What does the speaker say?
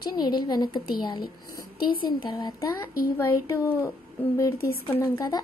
Needle వెనక్కి తీయాలి. తీసిన తర్వాత ఈ వైట్ బీడ్ తీసుకున్నాం కదా,